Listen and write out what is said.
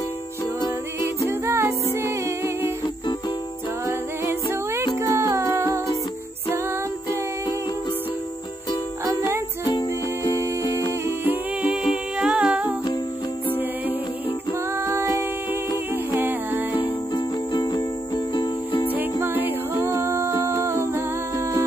surely to the sea, darling, so it goes. Some things are meant to be. Oh, take my hand, take my whole life.